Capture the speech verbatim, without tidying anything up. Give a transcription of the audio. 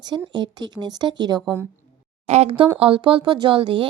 এর থিকনেসটা কীরকম। একদম অল্প অল্প জল দিয়ে।